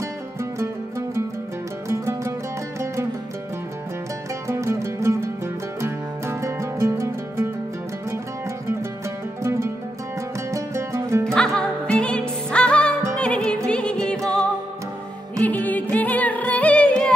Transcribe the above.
Sane vivo y del rey.